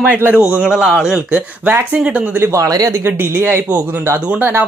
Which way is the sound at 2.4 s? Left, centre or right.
Right.